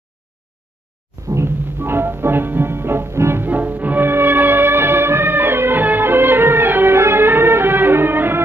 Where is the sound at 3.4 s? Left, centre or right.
Right.